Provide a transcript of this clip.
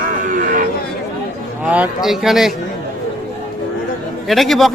আর এইখানে এটা কি?